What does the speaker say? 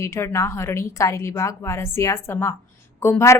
હેઠળના હરણી, કારેલીબાગ, વારસિયા, સમા, કુંભાર.